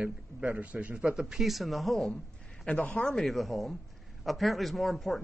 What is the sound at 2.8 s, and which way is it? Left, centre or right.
Speech, left.